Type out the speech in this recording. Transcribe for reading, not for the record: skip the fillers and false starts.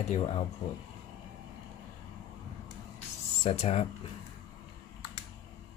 Audio output. Setup.